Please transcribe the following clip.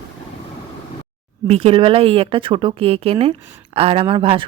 বিকেলবেলা এই একটা ছোট কেক এনে আর আমার ভাসুর।